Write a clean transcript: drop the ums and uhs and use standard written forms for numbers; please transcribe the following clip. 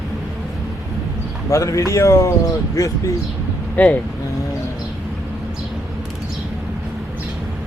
Mboten video USB. Eh.